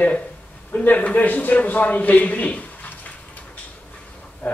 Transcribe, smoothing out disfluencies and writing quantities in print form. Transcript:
근데 문제는 신체를 구성하는 이 계기들이.